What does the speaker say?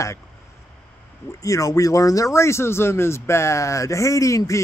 You know, we learn that racism is bad, hating people.